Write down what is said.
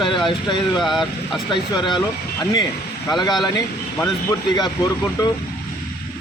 అష్టైశ్వర్యాలు అన్నీ కలగాలని మనస్ఫూర్తిగా కోరుకుంటూ.